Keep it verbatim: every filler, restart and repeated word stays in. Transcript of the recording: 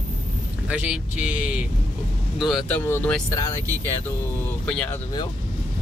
A gente estamos numa estrada aqui que é do cunhado meu.